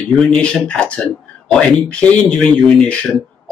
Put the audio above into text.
Urination pattern or any pain during urination.